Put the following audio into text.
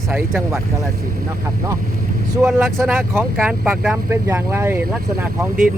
สัยจังหวัดกาฬสินธุ์นะครับเนาะส่วนลักษณะของการปักดำเป็นอย่างไร ลักษณะของดิน